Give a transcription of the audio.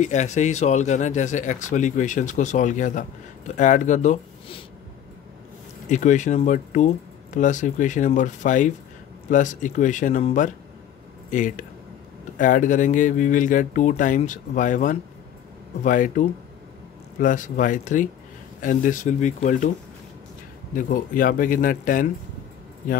ऐसे ही सॉल्व करना है जैसे एक्स वाली इक्वेशंस को सॉल्व किया था। तो ऐड कर दो equation number 2 plus equation number 5 plus equation number 8। तो ऐड करेंगे, we will get 2 times y1 y2 plus y3 and this will be equal to, देखो यहाँ पे कितना 10, यहाँ।